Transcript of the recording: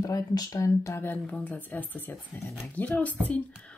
Breitenstein. Da werden wir uns als erstes jetzt eine Energie rausziehen.